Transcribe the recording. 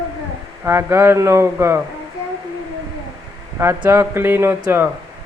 આ ઘરનો ગ. આ ચકલીનો ચ.